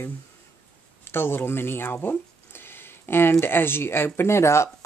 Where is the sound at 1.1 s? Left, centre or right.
Left.